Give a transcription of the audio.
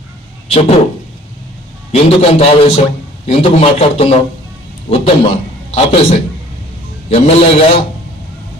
చెప్పు, ఎందుకు అంత ఆవేశం, ఎందుకు మాట్లాడుతున్నావు? వద్దమ్మా, ఆపేసాయి. ఎమ్మెల్యేగా.